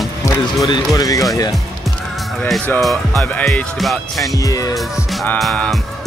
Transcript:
What have you got here? Okay, so I've aged about 10 years.